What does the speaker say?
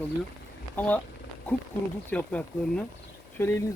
Alıyor. Ama kupkuru dut yapraklarını şöyle eliniz